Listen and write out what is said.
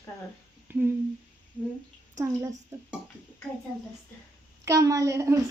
का? चांगलं असतं. काय चांगलं असतं? काम आलं.